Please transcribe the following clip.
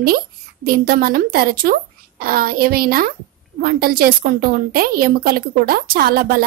దీంతో మనం తరచూ ఏవైనా వంటలు చేసుకుంటూ ఉంటే ఎముకలకు కూడా చాలా బలం.